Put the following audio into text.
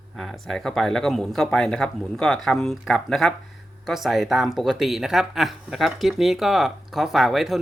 ใส่เข้าไปแล้วก็หมุนเข้าไปนะครับ หมุนก็ทำกลับนะครับ ก็ใส่ตามปกตินะครับอ่ะนะครับ คลิปนี้ก็ขอฝากไว้เท่า